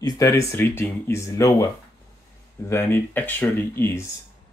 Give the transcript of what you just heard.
If that is reading is lower than it actually is.